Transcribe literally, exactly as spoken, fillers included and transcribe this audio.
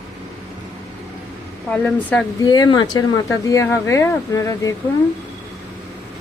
পালং শাক দিয়ে মাছের মাথা দিয়ে হবে, আপনারা দেখুন।